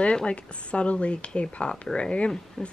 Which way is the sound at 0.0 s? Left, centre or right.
Left.